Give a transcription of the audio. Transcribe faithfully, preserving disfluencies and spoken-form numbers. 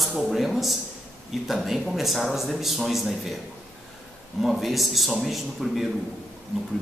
Problemas e também começaram as demissões na Iveco, uma vez que somente no primeiro, no primeiro